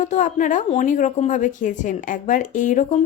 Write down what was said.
তো আপনারা অনেক রকমভাবে খেয়েছেন, একবার এইরকম।